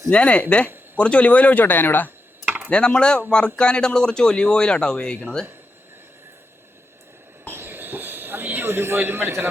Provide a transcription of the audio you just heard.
ഞാനേ ഇതേ കുറച്ച് ഒലിവ് ഓയിൽ ഒഴിച്ചോട്ടെ ഞാനിവിടെ. ഇതേ നമ്മൾ വറുക്കാനായിട്ട് നമ്മൾ കുറച്ച് ഒലിവ് ഓയിലാട്ടോ ഉപയോഗിക്കണത്. ഈ ഒലിവ് ഓയിലും വെളിച്ചെണ്ണ.